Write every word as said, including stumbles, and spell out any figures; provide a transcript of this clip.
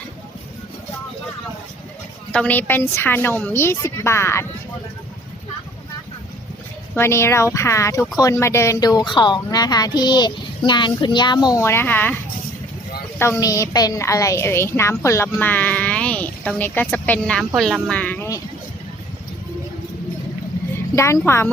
ตรงนี้เป็นชานม ยี่สิบ บาท วันนี้เราพาทุกคนมาเดินดูของนะคะที่งานคุณย่าโมนะคะ ตรงนี้เป็นอะไรเอ่ย น้ำผลไม้ ตรงนี้ก็จะเป็นน้ำผลไม้ ด้านขวา